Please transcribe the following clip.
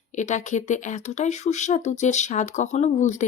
এটা খেতে এতটাই সুস্বাদু যে স্বাদ কখনো ভুলতে।